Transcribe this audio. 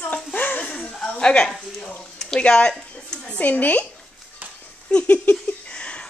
Okay. We got Cindy.